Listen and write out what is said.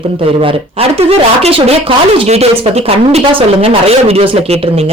போயிருவாரு. அடுத்தது ராகேஷுடைய college details பத்தி கண்டிப்பா சொல்லுங்க, நிறைய வீடியோஸ்ல கேட்டிருந்தீங்க.